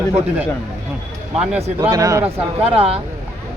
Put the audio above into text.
ಕೊಟ್ಟಿದೆ. ಮಾನ್ಯ ಸಿದ್ದರಾಮಯ್ಯವರ ಸರ್ಕಾರ.